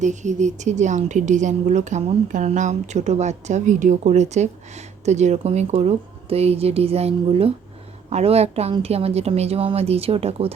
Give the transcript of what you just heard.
দেখিয়ে দিচ্ছি যে আংটির ডিজাইনগুলো কেমন, কেননা ছোটো বাচ্চা ভিডিও করেছে, তো যেরকমই করুক। তো এই যে ডিজাইনগুলো, আরও একটা আংটি আমার যেটা মেজো মামা দিয়েছে, ওটা কোথায়?